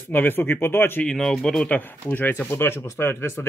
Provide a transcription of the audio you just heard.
На високій подачі і на оборотах, виходить, подачу поставив.